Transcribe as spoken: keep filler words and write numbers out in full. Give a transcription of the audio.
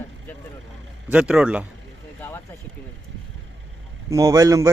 जत रोडला. गावातला शेतीमध्ये. Mobile number?